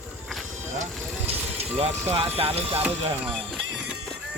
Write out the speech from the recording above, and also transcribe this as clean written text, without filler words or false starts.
Blog તો આ ચાલુ ચાલુ જ હોય.